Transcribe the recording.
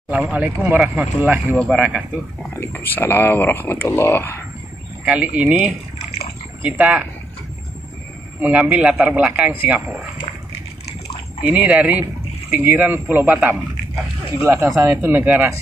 Assalamualaikum warahmatullahi wabarakatuh. Waalaikumsalam warahmatullahi. Kali ini kita mengambil latar belakang Singapura. Ini dari pinggiran Pulau Batam. Di belakang sana itu negara.